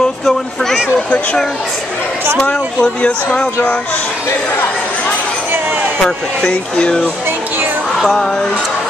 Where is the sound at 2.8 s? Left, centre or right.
Left.